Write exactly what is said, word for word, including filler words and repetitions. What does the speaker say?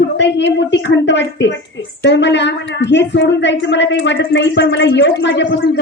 सुटतंय हे मोठी खंत वाटते. तर मला हे सोडून जायचं मला काही वाटत नाही, पण मला योग माझ्यापासून.